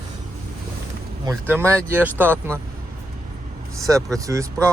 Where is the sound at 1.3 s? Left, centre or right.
Centre.